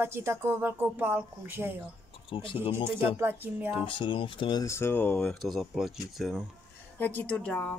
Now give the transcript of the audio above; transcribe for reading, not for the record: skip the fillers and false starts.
Platí takovou velkou pálku, že jo? To už se domluvte, to zaplatím já. To už se domluvte mezi sebou, jak to zaplatíte, no. Já ti to dám.